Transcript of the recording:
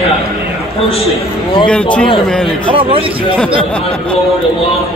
You got a team to manage.